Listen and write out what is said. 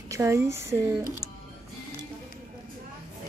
Caïs.